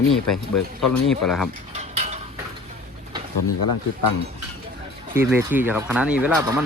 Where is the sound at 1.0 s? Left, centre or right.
Centre.